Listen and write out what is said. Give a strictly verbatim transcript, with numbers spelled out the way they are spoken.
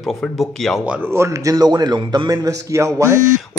Profit book किया हुआ। और जिन लोगों ने लॉन्ग टर्म में इन्वेस्ट किया हुआ है।